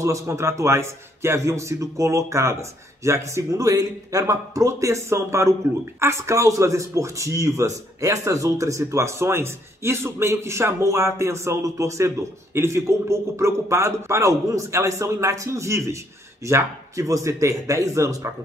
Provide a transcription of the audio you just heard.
Contratuais que haviam sido colocadas, já que, segundo ele, era uma proteção para o clube. As cláusulas esportivas, essas outras situações, isso meio que chamou a atenção do torcedor. Ele ficou um pouco preocupado. Para alguns, elas são inatingíveis, já que você ter 10 anos para